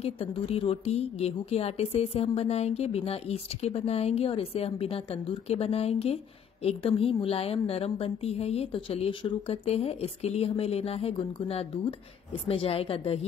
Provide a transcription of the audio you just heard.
तंदूरी रोटी गेहूं के आटे से इसे हम बनाएंगे, बिना ईस्ट के बनाएंगे और इसे हम बिना तंदूर के बनाएंगे। एकदम ही मुलायम नरम बनती है ये। तो चलिए शुरू करते हैं। इसके लिए हमें लेना है गुनगुना दूध, इसमें जाएगा दही।